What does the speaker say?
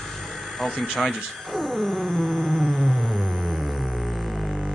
The whole thing changes.